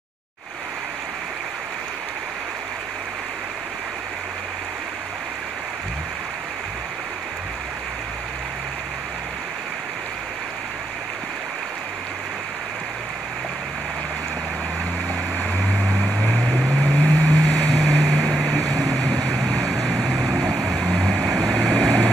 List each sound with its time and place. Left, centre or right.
16.7 s boat: left
17.9 s a sound: centre
19.7 s vehicle: right
21.4 s vehicle: centre